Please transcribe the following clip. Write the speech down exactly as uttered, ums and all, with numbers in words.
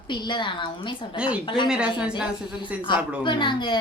இல்லதான், நான் உண்மையை சொல்றேன். ஏய், இப்பயுமே ரசம் வச்சு நாங்கள் ரசம் செஞ்சு சாப்பிடுவோம். அப்ப நாங்க.